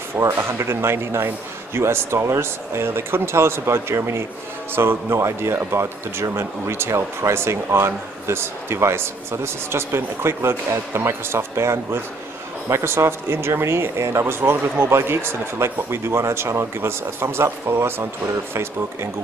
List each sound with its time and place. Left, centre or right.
0.4 s speech: right
14.2 s speech: right